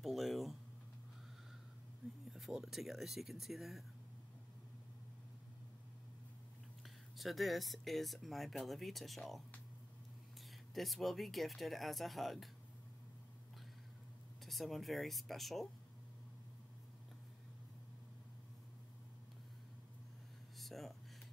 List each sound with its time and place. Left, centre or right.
0.0 s a sound: centre
2.3 s speech: centre
7.2 s speech: centre
10.7 s speech: centre
14.4 s speech: centre
20.5 s a sound: centre